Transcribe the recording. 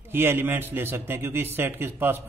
ही elements ले सकते हैं, क्योंकि इस सेट के पास।